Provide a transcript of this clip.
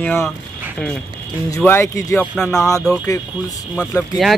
यहाँ एंजॉय कीजिए अपना नहा धो के खुश, मतलब कि यहाँ।